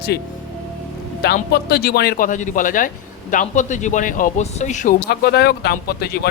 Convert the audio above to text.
দাম্পত্য জীবনের কথা যদি বলা যায়, দাম্পত্য জীবনে অবশ্যই সৌভাগ্যদায়ক। দাম্পত্য জীবনে।